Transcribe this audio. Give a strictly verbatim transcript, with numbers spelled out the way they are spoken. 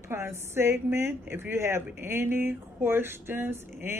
Segment. If you have any questions,